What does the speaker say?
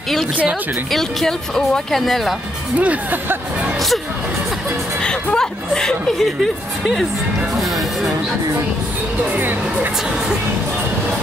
Il kelp huwa kanella. What is this? So cute.